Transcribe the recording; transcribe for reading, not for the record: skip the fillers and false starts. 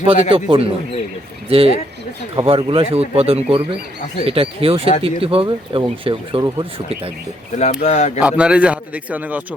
উৎপাদিত পণ্য যে খাবারগুলো সে উৎপাদন করবে সেটা খেয়েও সে তৃপ্তি পাবে এবং সে সর্বোপরি সুখী থাকবে। আপনার এই যে হাতে দেখছি অনেক অস্ত্র।